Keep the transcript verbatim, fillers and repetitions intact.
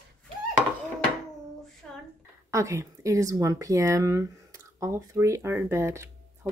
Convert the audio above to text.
Okay, it is one P M All three are in bed.